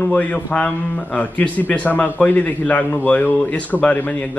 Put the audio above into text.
यो farm कृषि पेसामा कहिलेदेखि लाग्नुभयो, यसको बारेमा नि एकदम।